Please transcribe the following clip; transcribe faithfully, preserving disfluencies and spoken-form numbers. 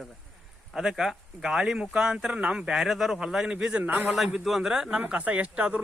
ಅದಕ್ಕ ಗಾಳಿ ಮುಖಾಂತರ ನಮ್ ಬ್ಯಾರೆದವ್ರ ಹೊಲದಾಗಿನ ಬೀಜ ನಮ್ ಹೊಲದಾಗ ಬಿದ್ದು ಅಂದ್ರ ನಮ್ ಕಸ ಎಷ್ಟಾದ್ರೂ.